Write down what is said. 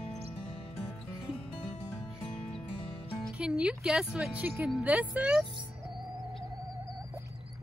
Can you guess what chicken this is?